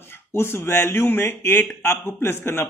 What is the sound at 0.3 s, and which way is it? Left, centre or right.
Speech, left.